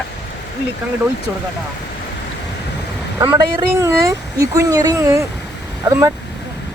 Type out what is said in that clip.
ഉള്ളിക്ക് അങ്ങോട്ട് ഒഴിച്ചു കൊടുക്കാട്ടാ. നമ്മുടെ ഈ റിങ്, ഈ കുഞ്ഞ് റിങ്, അത്.